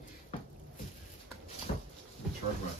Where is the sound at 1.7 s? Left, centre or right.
Centre.